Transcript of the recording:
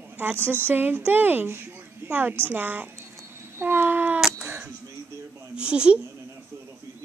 That's the same thing. No, it's not. Rock. Hee.